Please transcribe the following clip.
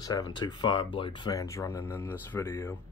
Having two 5-blade fans running in this video.